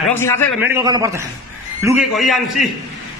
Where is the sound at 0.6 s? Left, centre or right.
Centre.